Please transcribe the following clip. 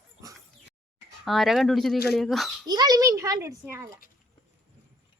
ആരാ കണ്ടുപിടിച്ചത് ഈ കളിയൊക്കെ? ഈ കളി മീൻ കണ്ടുപിടിച്ച്, ഞാനല്ല.